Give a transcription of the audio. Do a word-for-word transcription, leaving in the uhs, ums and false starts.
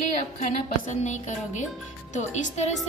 आप खाना पसंद नहीं करोगे। तो इस तरह से।